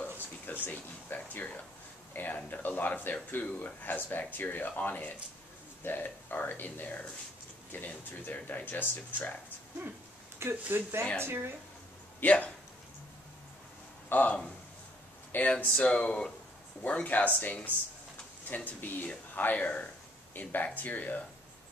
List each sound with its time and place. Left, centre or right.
0.0 s a sound: left
2.1 s speech: left
10.4 s a woman's voice: right
12.2 s speech: left
14.1 s speech: left
15.3 s speech: left
15.8 s speech: left